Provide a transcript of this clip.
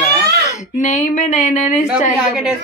नहीं, मैं नए नए स्टाइल।